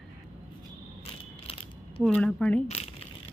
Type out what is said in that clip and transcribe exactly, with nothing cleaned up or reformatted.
पूर्णपणे.